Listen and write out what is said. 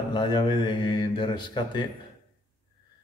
La llave de rescate.